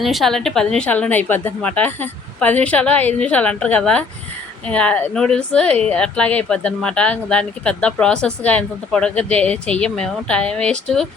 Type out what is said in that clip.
నిమిషాలంటే 10 నిమిషాల్లోనే అయిపోద్ది అనమాట. 10 నిమిషాలు 5 నిమిషాలు అంటారు కదా, నూడిల్స్ అట్లాగే అయిపోద్ది అనమాట. దానికి పెద్ద ప్రాసెస్గా ఎంతంత పొడవుగా చెయ్యం మేము, టైం వేస్ట్.